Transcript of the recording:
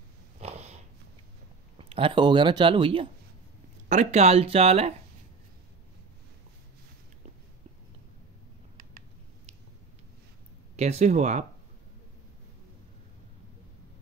अरे हो गया ना चालू भैया। अरे क्या हाल चाल है, कैसे हो आप?